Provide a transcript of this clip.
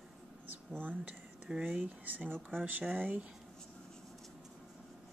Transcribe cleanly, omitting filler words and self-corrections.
It's 1, 2, 3, single crochet.